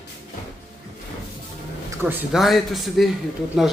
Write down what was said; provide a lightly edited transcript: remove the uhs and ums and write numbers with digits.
Тако сідаєте собі і тут.